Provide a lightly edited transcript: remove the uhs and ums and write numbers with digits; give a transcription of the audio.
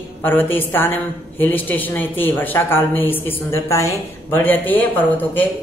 पर्वतीय स्थान hill station थी, वर्षा काल में इसकी सुंदरताएं बढ़ जाती है। पर्वतों के।